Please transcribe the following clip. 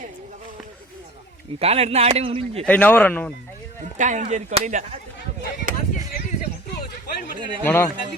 காலை இருந்தா ஆடே முடிஞ்சு. ஏய் நவரன். விட்டான் சரி கொலையில. மனோ.